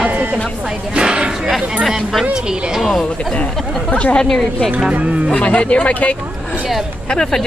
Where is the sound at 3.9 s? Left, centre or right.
Left.